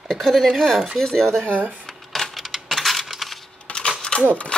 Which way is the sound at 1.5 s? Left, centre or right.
Right.